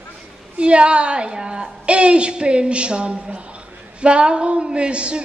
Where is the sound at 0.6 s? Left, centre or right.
Right.